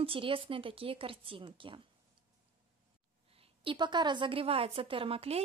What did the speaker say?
Интересные такие картинки. И пока разогревается термоклей,